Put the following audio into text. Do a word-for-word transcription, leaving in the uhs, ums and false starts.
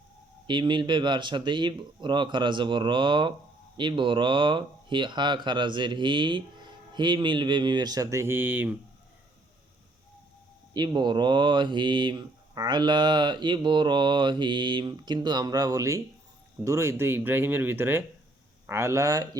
ই মিলবে বার সাথে ইব, র খারা জবর র, ইব র, হি হা খারাজের হি, হি মিলবে মিমের সাথে হিম, ইবরাহিম, আলা ইবরাহিম। কিন্তু আমরা বলি দূরই তো ইব্রাহিমের ভিতরে আলা।